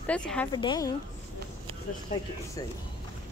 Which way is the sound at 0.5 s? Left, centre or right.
Centre.